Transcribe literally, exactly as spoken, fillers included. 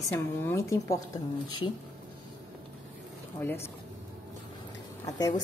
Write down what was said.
Isso é muito importante. Olha só. Até você.